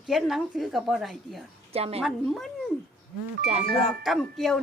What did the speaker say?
เขียนหนังสือก็บ่ได้เดียว จ้ะแม่ มันมึน จ้ะ เรื่องกำเกี่ยว